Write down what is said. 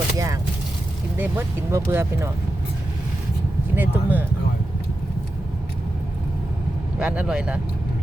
ดย่าง กินได้หมดกินบ่เบื่อพี่น้อง กินได้ทุกมื้อ อร่อย หวานอร่อยเหรอ?